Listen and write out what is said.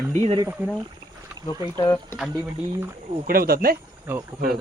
अंडी जरी टाकली ना, लोक इथं अंडी बिंडी उकडवतात नाही? हो.